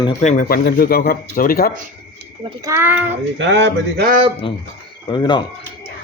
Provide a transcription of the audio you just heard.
ฮักแพงแบ่งปันกันคือเก่าครับ สวัสดีครับ สวัสดีครับ สวัสดีครับ สวัสดีครับ พ่อแม่พี่น้อง